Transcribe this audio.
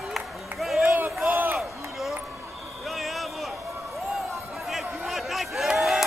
Ganhamos, Paulo! Ganhamos! Não teve um ataque!